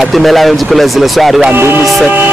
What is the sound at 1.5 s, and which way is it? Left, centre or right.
Music, right.